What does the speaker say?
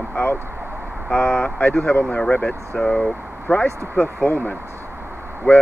Out. I do have only a Rabbit, so price to performance.